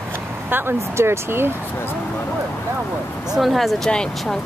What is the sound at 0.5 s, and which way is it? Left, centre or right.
Speech, right.